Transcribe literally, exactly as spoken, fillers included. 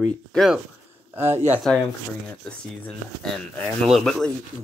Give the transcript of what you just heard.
We go. Uh, yes, I am covering it this season, and I am a little bit late.